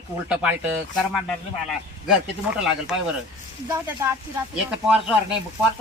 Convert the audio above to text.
उलट पालट कर मानणार नाही मला. घर किती मोठं लागेल पाय बरं. जाऊ द्या आता आजची रात्र. एक तर पोर स्वार नाही, पोर.